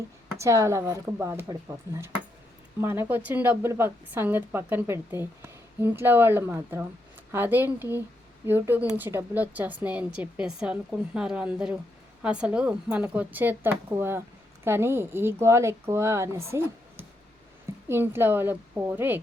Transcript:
చాలా వరకు బాధపడిపోతున్నారు. మనకు వచ్చిన డబ్బులు సంగతి పక్కన పెడితే ఇంట్లో వాళ్ళు మాత్రం అదేంటి యూట్యూబ్ నుంచి డబ్బులు వచ్చేస్తున్నాయి అని చెప్పేసి అనుకుంటున్నారు అందరూ. అసలు మనకు వచ్చేది తక్కువ కానీ ఈ గోల ఎక్కువ అనేసి ఇంట్లో వాళ్ళ పోరు.